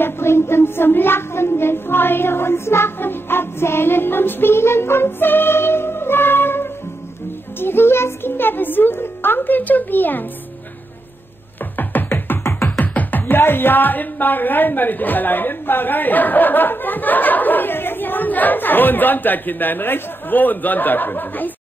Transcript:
Er bringt uns zum Lachen, will Freude uns machen, erzählen und spielen und singen. Die Rias-Kinder besuchen Onkel Tobias. Ja, ja, immer rein, meine Kinderlein, immer rein. Frohen Sonntag, Kinder, einen recht frohen Sonntag wünsche ich euch.